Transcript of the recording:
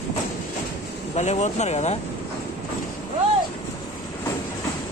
భలే పోతున్నారు కదా.